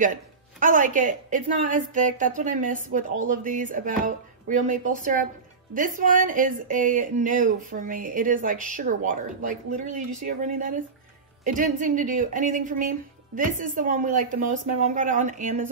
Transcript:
Good. I like it. It's not as thick. That's what I miss with all of these about real maple syrup. This one is a no for me. It is like sugar water. Like literally, do you see how runny that is? It didn't seem to do anything for me. This is the one we like the most. My mom got it on Amazon.